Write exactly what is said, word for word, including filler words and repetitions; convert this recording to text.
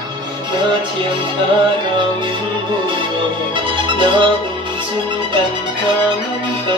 Na thiang thlarau in bawm law, na um cun kan hna ngam.